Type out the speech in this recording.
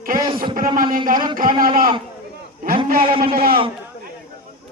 K Subrahmanyam గారు, కానాల, నంద్యాల మండలం.